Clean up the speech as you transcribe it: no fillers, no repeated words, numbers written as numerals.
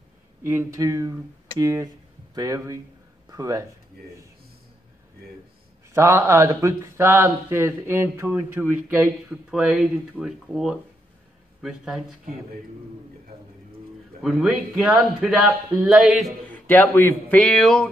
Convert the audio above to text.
into his very presence. Yes. Yes. The book of Psalms says, enter into his gates with praise, into his courts with thanksgiving. Hallelujah. Hallelujah. When we come to that place that we feel